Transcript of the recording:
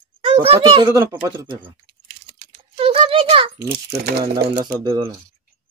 5 रुपये दे दो ना, 5 रुपये का। हमको भी दो। मिक्स कर दो, अंडा उंडा सब दे दो ना।